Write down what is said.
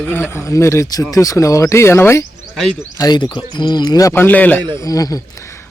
మీరు తీసుకునే 1.85 5కు. ఇంకా పనులు వేయలే.